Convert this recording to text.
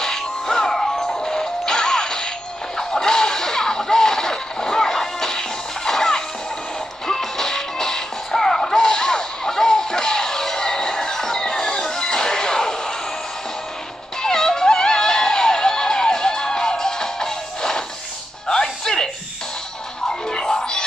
I did it!